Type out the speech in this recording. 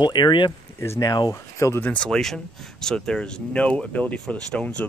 Whole area is now filled with insulation so that there is no ability for the stones to